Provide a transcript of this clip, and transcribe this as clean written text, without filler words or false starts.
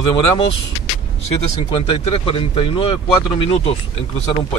Demoramos 7:53, 49, 4 minutos en cruzar un puente.